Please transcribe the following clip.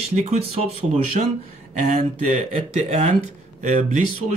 Liquid soap solution, and at the end bleach solution.